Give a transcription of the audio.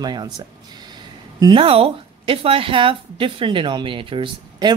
My answer. Now, if I have different denominators,